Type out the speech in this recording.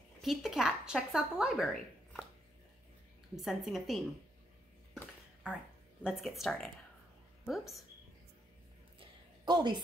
Pete the Cat checks out the library. I'm sensing a theme. All right, let's get started. Whoops. Goldie.